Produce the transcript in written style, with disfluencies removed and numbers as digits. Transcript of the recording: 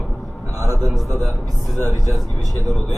Yani aradığınızda da biz sizi arayacağız gibi şeyler oluyor.